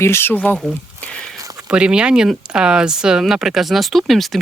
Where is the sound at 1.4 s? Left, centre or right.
Right.